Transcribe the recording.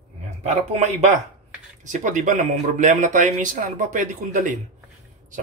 Ayan. Para po maiba. Kasi po, di ba, namomroblema na tayo minsan, ano ba pwede kong dalhin? Sa